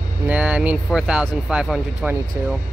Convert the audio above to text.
Nah, I mean 4,522.